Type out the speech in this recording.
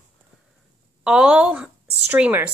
All streamers.